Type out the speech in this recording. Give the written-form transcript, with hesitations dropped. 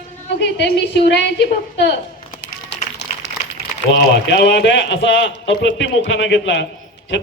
नाव घेते मी शिवरायांची भक्त. वा वा, क्या बात आहे! असा अप्रतिम उखाणा घेतला.